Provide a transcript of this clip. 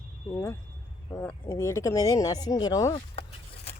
இது எடுக்கும் போதே நசுங்கிரும்.